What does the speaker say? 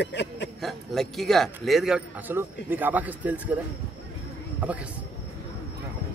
లక్కీగా లేదు కాబట్టి. అసలు మీకు అబాకస్ తెలుసు కదా, అబాకస్.